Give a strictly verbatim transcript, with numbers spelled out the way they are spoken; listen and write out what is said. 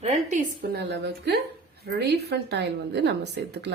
ரெண்டு டீஸ்பூன் அளவுக்கு refined oil வந்து நம்ம சேர்த்துக்கலாம்.